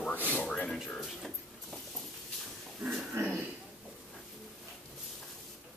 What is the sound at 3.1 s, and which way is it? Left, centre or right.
Speech, right.